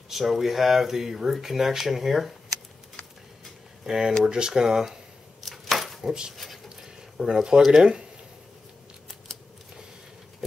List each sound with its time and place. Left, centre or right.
0.1 s speech: centre
3.8 s speech: centre
5.4 s chopping: centre
6.3 s speech: centre